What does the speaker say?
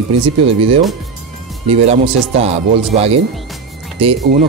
Al principio del video liberamos esta Volkswagen T1.